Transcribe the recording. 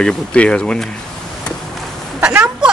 Lagi putih lah semua ni. Tak nampak.